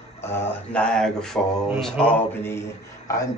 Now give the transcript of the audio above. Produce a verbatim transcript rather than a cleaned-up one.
Uh, Niagara Falls, Mm-hmm. Albany. I